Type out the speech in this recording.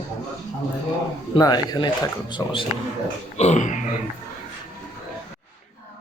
না, এখানেই থাকুক, সমস্যা নেই।